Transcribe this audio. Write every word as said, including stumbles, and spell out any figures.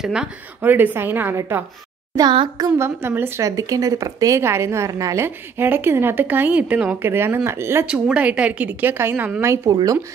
പറ്റുന്ന ഒരു ഡിസൈനാണ് കേട്ടോ. ഇതാക്കുമ്പം നമ്മൾ ശ്രദ്ധിക്കേണ്ട ഒരു പ്രത്യേക കാര്യം എന്ന് പറഞ്ഞാൽ ഇടയ്ക്ക് ഇതിനകത്ത് കൈ ഇട്ട് നോക്കരുത്. കാരണം നല്ല ചൂടായിട്ടായിരിക്കും ഇരിക്കുക, കൈ നന്നായി പൊള്ളും.